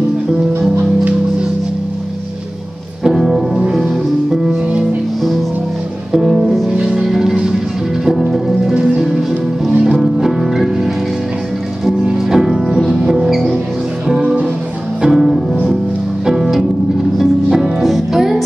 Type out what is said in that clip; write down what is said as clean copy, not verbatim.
When